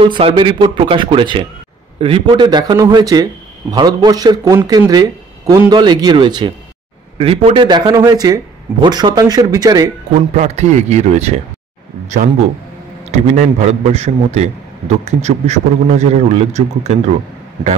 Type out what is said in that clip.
Survey report প্রকাশ করেছে। রিপোর্টে দেখানো হয়েছে ভারতবর্ষের কোন কেন্দ্রে কোন দল এগিয়ে রয়েছে। রিপোর্টে দেখানো হয়েছে ভোট শতাংশের বিচারে কোন প্রার্থী এগিয়ে রয়েছে। জানব TV9 ভারতবর্ষের মতে দক্ষিণ 24 পরগনা জেলার উল্লেখযোগ্য কেন্দ্র।